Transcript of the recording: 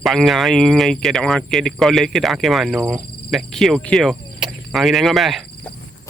Pangai ngan ike dok make di kole, ike dok make mano. Deh, kio, kio. Mari tengok beh.